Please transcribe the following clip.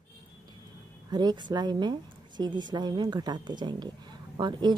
हर एक सिलाई में सीधी सिलाई में घटाते जाएंगे। और ये।